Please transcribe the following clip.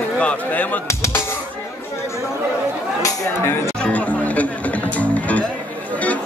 Karşılayamadım. Evet.